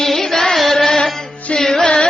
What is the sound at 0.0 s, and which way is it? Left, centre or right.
Chant, centre.